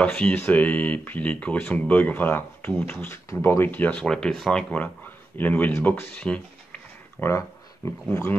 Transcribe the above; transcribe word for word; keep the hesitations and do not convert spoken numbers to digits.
Graphismes et puis les corrections de bugs, enfin là, tout, tout, tout le bordel qu'il y a sur la P S cinq, voilà. Et la nouvelle Xbox ici, voilà. Donc ouvrons.